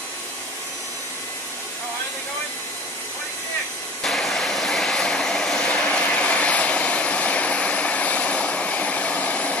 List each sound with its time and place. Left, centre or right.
4.0 s vehicle: centre; by 9.6 s left